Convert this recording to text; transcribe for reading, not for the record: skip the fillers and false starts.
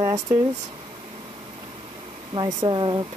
Masters. Nice.